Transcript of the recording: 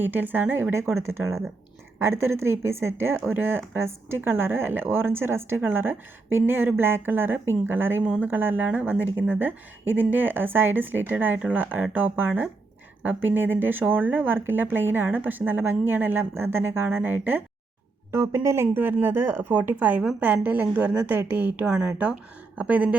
ഡീറ്റെയിൽസാണ് ഇവിടെ കൊടുത്തിട്ടുള്ളത്. അടുത്തൊരു 3 പീസ് സെറ്റ്, ഒരു റസ്റ്റ് കളറ് അല്ല, orange rust colour, പിന്നെ ഒരു black colour, pink colour, ഈ മൂന്ന് കളറിലാണ് വന്നിരിക്കുന്നത്. ഇതിന്റെ സൈഡ് സ്ലിറ്റഡ് ആയിട്ടുള്ള ടോപ്പാണ്. പിന്നെ ഇതിന്റെ ഷോളിൽ വർക്കില്ല, പ്ലെയിൻ ആണ്. പക്ഷെ നല്ല ഭംഗിയാണ് എല്ലാം തന്നെ കാണാനായിട്ട്. ടോപ്പിന്റെ ലെങ്ത് വരുന്നത് 45-ഉം പാൻറ്റിന്റെ ലെങ്ത് വരുന്നത് 38-ഉം ആണ് കേട്ടോ. അപ്പോൾ ഇതിന്റെ